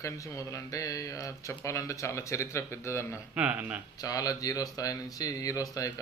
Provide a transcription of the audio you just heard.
ఎక్కడి నుంచి మొదలంటే చెప్పాలంటే చాలా చరిత్ర పెద్దదన్న. అన్న. చాలా జీరో స్థాయి నుంచి హీరో స్థాయికి.